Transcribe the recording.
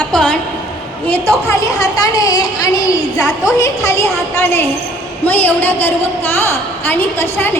आपण येतो खाली हाताने आणि जातोही खाली हाताने, मग एवढा गर्व का आणि कशाने?